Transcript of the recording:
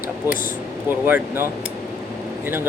Tapos forward, no? Yun ang